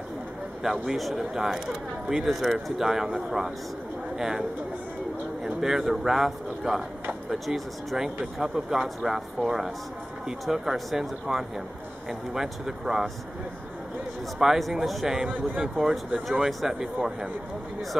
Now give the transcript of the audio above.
That we should have died. We deserve to die on the cross and bear the wrath of God. But Jesus drank the cup of God's wrath for us. He took our sins upon him, and he went to the cross, despising the shame, looking forward to the joy set before him. So